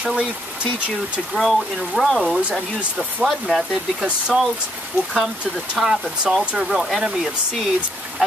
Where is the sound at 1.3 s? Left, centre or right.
Centre.